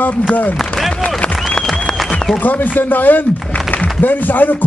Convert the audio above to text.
Haben können. Wo komme ich denn da hin, wenn ich eine